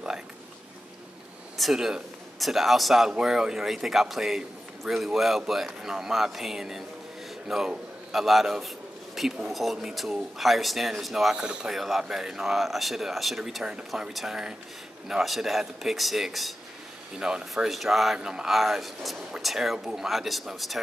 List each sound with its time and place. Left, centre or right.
1.6 s a man's voice: centre